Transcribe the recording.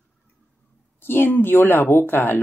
¿Quién dio la boca al